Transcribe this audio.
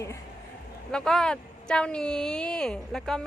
แล้วก็เจ้านี้แล้วก็